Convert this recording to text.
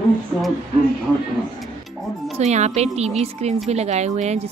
सो यहाँ पे TV screens भी लगाए हुए हैं।